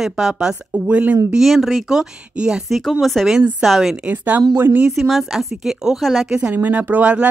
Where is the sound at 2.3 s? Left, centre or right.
Right.